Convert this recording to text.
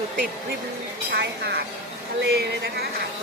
ติดริมชายหาดทะเลเลยนะคะหาด